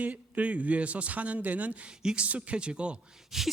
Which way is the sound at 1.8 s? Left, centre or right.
Right.